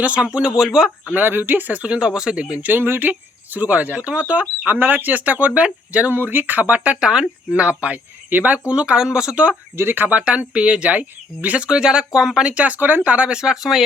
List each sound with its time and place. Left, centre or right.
0.0 s speech: right
1.1 s speech: right
2.8 s speech: right
6.1 s speech: right
7.0 s speech: centre
8.6 s speech: right
9.3 s speech: right
11.6 s speech: centre